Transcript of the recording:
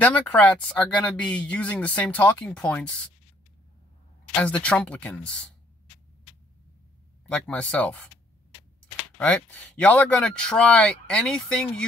Democrats are going to be using the same talking points as the Trumplicans, like myself, right? Y'all are going to try anything you